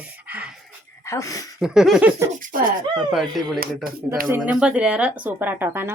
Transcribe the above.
അപ്പൊ അടിപൊളി കേട്ടോ. തിന്നുമ്പോ ഇതിലേറെ സൂപ്പറാട്ടോ. കാരണം.